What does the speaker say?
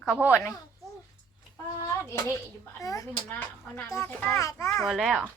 ข้าวโพดนี่ ป้าดเอเละอยู่บ้านบ่มีหัวหน้าเอาน้ำไม่ใช่ พอแล้ว